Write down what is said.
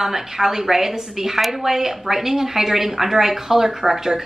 Caliray. This is the Hideaway Brightening and Hydrating Under Eye Color Corrector.